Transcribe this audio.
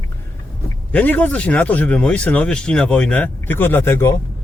Ja nie godzę się na to, żeby moi synowie szli na wojnę tylko dlatego,